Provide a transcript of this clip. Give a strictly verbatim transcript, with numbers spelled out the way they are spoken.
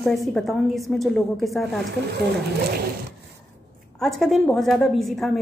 ऐसी बताऊंगी इसमें जो लोगों के साथ आजकल हो रहा है। आज का दिन बहुत ज़्यादा बिजी था।